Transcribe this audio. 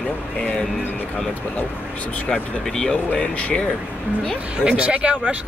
know, and in the comments below. Subscribe to the video and share. Yeah. And check out Rush.